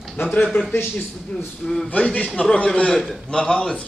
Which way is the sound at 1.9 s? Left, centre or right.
Left.